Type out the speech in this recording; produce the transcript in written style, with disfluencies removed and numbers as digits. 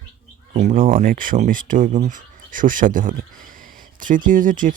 কুমড়ো অনেক সুমিষ্ট এবং সুস্বাদু হবে। তৃতীয় যে টিপস।